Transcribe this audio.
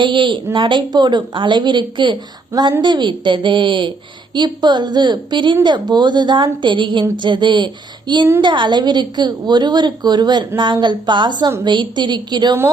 நடைபோடும் அளவிற்கு வந்துவிட்டது. இப்பொழுது பிரிந்த போதுதான் தெரிகின்றது, இந்த அளவிற்கு ஒருவருக்கொருவர் நாங்கள் பாசம் வைத்திருக்கிறோமோ.